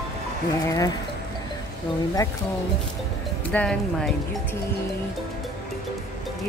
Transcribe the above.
Yeah, going back home. Done my beauty.